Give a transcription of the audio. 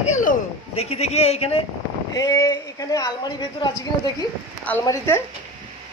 গেল? দেখি দেখি, এইখানে, এখানে আলমারির ভেতর আছে কিনা দেখি, আলমারিতে।